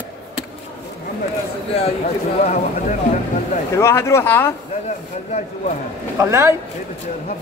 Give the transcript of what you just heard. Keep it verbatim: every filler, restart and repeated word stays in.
محمد سواها واحدة مقلاي. كل واحد روح. ها؟ لا لا مقلاي سواها. قلاي؟ اي بس.